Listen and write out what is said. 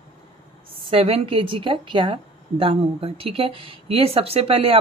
7 kg का क्या दाम होगा, ठीक है। ये सबसे पहले।